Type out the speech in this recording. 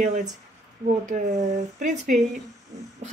Вот, в принципе,